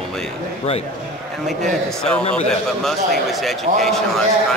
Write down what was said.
League. Right. And we did it to sell a little bit, but mostly it was educational. I was trying